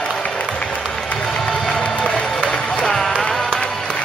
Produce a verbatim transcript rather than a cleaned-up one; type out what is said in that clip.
สาม